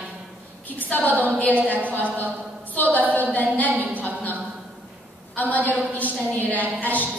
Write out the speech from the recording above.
Kik szabadon éltek, haltak, szolgaföldben nem nyughatnak. A magyarok istenére esküszöm.